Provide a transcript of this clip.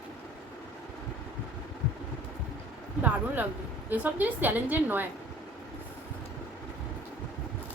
দারুণ লাগছে। এসব জিনিস চ্যালেঞ্জের নয়।